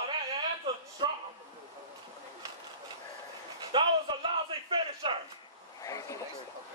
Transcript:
That's a strong. That was a lousy finisher.